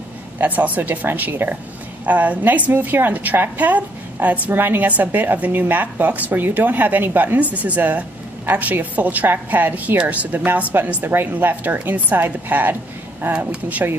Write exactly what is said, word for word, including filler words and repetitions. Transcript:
That's also a differentiator. Uh, nice move here on the trackpad. Uh, it's reminding us a bit of the new MacBooks where you don't have any buttons. This is a actually a full trackpad here, so the mouse buttons, the right and left, are inside the pad. Uh, we can show you.